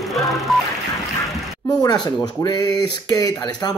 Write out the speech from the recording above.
Muy buenas amigos culés, ¿qué tal estamos?